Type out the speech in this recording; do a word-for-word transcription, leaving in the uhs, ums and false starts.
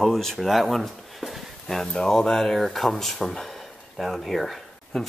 Hose for that one, and all that air comes from down here. And